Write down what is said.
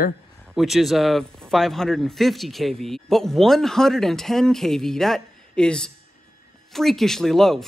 Which is a 550 kV, but 110 kV, that is freakishly low.